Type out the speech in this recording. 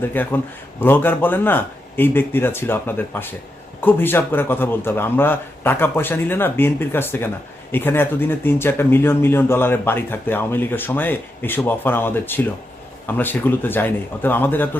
এখন ব্লগার বলেন না, এই ব্যক্তিরা ছিল আপনাদের পাশে। খুব হিসাব করে কথা বলতে হবে। আমরা টাকা পয়সা নিলে না বিএনপির কাছ থেকে না, এখানে এতদিনে 3-4টা মিলিয়ন মিলিয়ন ডলারের বাড়ি থাকতো। আওয়ামী লীগের সময়ে এইসব অফার আমাদের ছিল, আমরা সেগুলোতে যাই নাই। অতএব আমাদের এত